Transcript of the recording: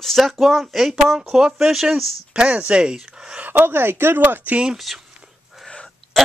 Sekwan, Aipom, Corphish, and Pansage. Okay, good luck, teams.